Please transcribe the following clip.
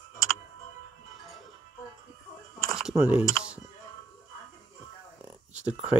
Let's get one of these. It's the